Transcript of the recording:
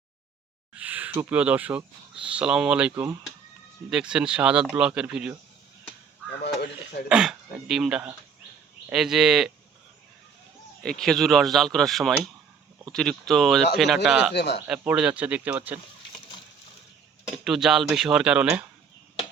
সুপ্রিয় দর্শক, সালামু আলাইকুম। দেখছেন শাহাদাত ব্লকের ভিডিও। ডিম ডাহা। এই যে এই খেজুর রস জাল করার সময় অতিরিক্ত ফেনাটা পড়ে যাচ্ছে, দেখতে পাচ্ছেন, একটু জাল বেশি হওয়ার কারণে।